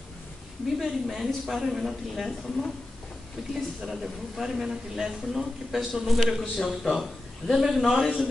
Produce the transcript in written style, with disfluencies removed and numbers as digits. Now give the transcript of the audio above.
Μην περιμένεις, πάρε με ένα τηλέφωνο, μην κλείσεις ραντεβού, πάρε με ένα τηλέφωνο και πες το νούμερο 28. Δεν με γνώριζε.